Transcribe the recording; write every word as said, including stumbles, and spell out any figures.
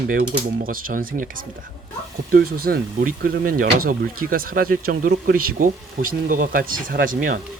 매운 걸 못 먹어서 저는 생략했습니다. 곱돌솥은 물이 끓으면 열어서 물기가 사라질 정도로 끓이시고 보시는 것과 같이 사라지면.